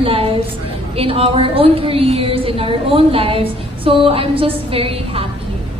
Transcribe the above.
Lives, in our own careers, in our own lives. So I'm just very happy.